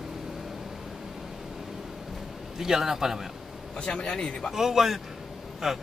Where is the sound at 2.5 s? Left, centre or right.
Centre.